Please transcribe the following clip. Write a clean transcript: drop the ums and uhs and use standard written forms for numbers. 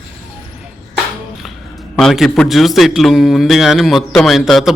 మనకి ఇప్పుడు చూస్తే ఇట్లా ఉంది కానీ మొత్తం అయిన తర్వాత.